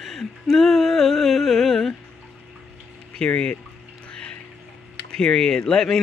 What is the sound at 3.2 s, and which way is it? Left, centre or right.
Speech, centre.